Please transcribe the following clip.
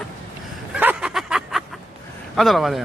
Ano naman.